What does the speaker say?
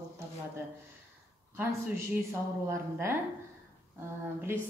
Болып табылады. Қан су жүйесі ауруларында білесіз.